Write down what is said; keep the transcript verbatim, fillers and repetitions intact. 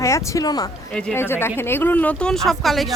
ভাইয়া ছিল না। এই যে এই যে দেখেন, এগুলো নতুন সব কালেকশন।